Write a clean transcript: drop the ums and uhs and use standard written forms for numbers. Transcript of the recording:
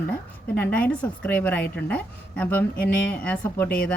2000 subscriber ആയിട്ടുണ്ട്. അപ്പം എന്നെ സപ്പോർട്ട് ചെയ്ത